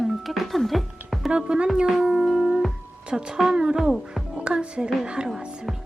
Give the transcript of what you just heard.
깨끗한데? 여러분 안녕. 저 처음으로 호캉스를 하러 왔습니다.